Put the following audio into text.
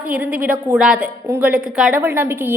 இருந்துவிடக்கூடாது. உங்களுக்கு கடவுள் நம்பிக்கை.